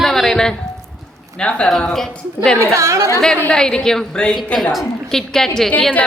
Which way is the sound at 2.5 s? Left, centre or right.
Right.